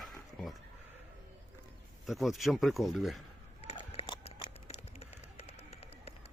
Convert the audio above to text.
От. Так от, в чому прикол, диви.